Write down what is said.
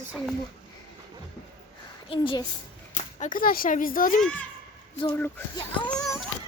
Senin bu. İneceğiz. Arkadaşlar, biz daha demin zorluk. Ya.